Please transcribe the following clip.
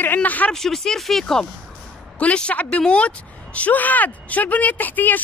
عندنا حرب شو بصير فيكم؟ كل الشعب بيموت. شو هاد؟ شو البنية التحتية؟